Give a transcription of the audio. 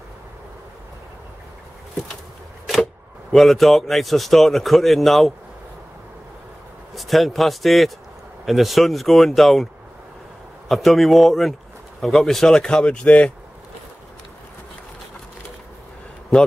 Well, the dark nights are starting to cut in now. It's 10 past 8 and the sun's going down. I've done my watering. I've got my cellar cabbage there. Not